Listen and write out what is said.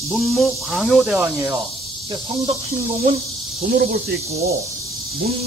문무 광효대왕이에요. 성덕신공은 돈으로 볼 수 있고,